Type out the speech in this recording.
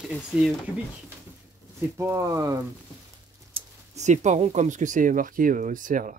Et c'est cubique. C'est pas rond comme ce que c'est marqué sphère là.